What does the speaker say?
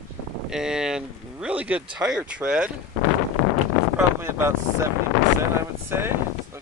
And really good tire tread. It's probably about 70%, I would say.